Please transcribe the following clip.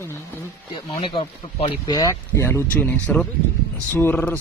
Ini mau nih ke polybag. Ya lucu nih, serut sur.